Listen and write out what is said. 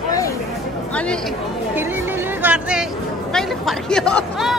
अनि हिलिलिली गर्दै कहिले फर्कियो।